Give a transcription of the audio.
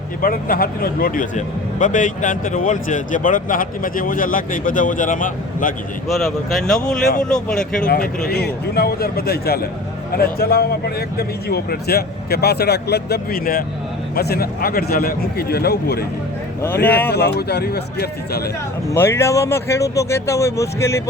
એ બળદના હાથીનો જ લોડિયો છે. 2-2 ઇંચના અંતરે હોલ છે. જે બળદના હાથીમાં જે ઓજાર લાગતા એ બધા ઓજાર આમાં લાગી જાય. બરાબર, કાંઈ નવું લેવું ન પડે ખેડૂત મિત્રો. જુઓ. એ જૂના ઓજાર બધાય ચાલે અને ચલાવવામાં પણ એકદમ ઈજી ઓપરેટ છે કે પાછળ આ ક્લચ દબવીને મશીન આગળ ચાલે, મૂકી જોઈએ એટલે ઊભું રહી જાય. અને રિવર્સ ચલાવવું હોય તો આ રિવર્સ ગિયરથી ચાલે. મરડાવામાં ખેડૂતો કહેતા હોય મુશ્કેલી.